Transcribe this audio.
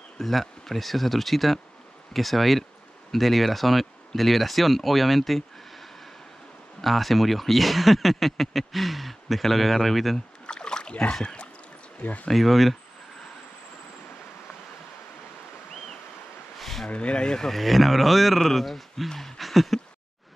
La preciosa truchita que se va a ir de liberación, obviamente. Ah, se murió. Déjalo que agarre agüita. Ese. Ahí va, mira. La primera, viejo. Buena, brother.